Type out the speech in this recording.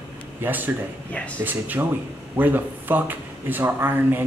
Yesterday. Yes. They said, Joey, where the fuck is our Iron Man?